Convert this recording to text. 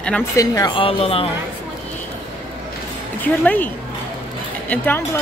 And I'm sitting here all alone. You're late. And don't blow.